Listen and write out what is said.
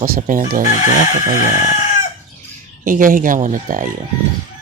Sa pinagagawa ko kaya higa-higa muna tayo.